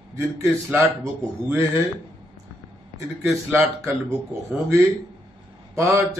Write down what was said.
जिनके slot book हुए हैं, इनके स्लॉट कल बुक होंगे। 5।